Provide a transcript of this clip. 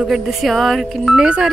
Look at this यार, कितने सारे।